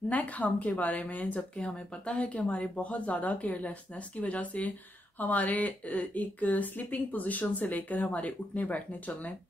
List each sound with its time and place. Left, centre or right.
0.1 s speech: left